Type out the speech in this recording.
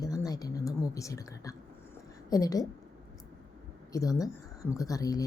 നന്നായിട്ട് തന്നെ ഒന്ന് മൂപ്പിച്ചെടുക്കാം കേട്ടോ. എന്നിട്ട് ഇതൊന്ന് നമുക്ക് കറിയിൽ.